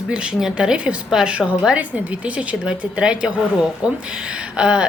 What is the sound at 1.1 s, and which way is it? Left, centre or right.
Speech, centre.